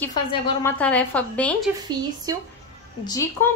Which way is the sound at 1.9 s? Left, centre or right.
Centre.